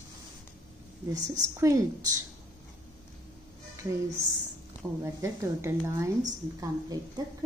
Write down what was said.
This is quilt. Trace over the total lines and complete the quilt.